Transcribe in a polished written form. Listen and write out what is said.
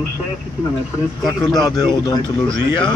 Faculdade de Odontologia.